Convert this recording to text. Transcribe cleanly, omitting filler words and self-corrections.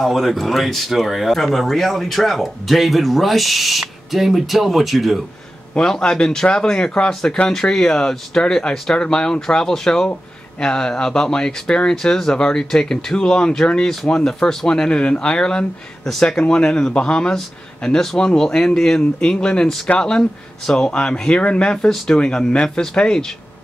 What a great story. From Reality Travel. David Rush. David, tell them what you do. Well, I've been traveling across the country. I started my own travel show about my experiences. I've already taken two long journeys. The first one ended in Ireland. The second one ended in the Bahamas. And this one will end in England and Scotland. So I'm here in Memphis doing a Memphis page.